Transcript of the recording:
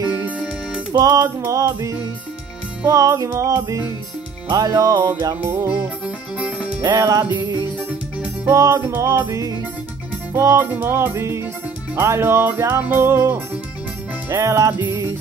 Fog Mobis, Fog Mobis, I love amor. Ela diz, Fog Mobis, Fog Mobis, I love amor. Ela diz.